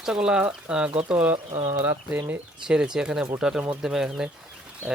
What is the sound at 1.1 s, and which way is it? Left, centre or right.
Speech, right.